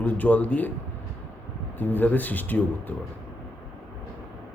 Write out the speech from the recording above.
জল দিয়ে তিনি তাদের সৃষ্টিও করতে পারেন।